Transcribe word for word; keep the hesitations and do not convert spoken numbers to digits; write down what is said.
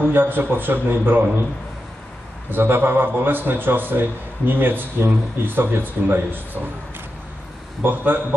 Jakże potrzebnej broni zadawała bolesne ciosy niemieckim i sowieckim najeźdźcom.